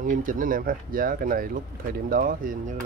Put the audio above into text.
Nghiêm chỉnh anh em ha. Giá cái này lúc thời điểm đó thì hình như.